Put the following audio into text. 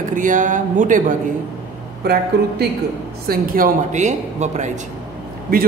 પ્રક્રિયા મોટે ભાગે પ્રાકૃતિક સંખ્યાઓ માટે વપરાય છે. બીજો.